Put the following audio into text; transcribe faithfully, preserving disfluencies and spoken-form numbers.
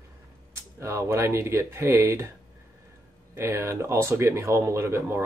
uh, what I need to get paid and also get me home a little bit more.